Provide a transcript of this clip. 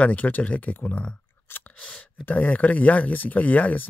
결제를 했겠구나. 일단 예, 그렇게 이해하겠습니다. 이해하겠습니다.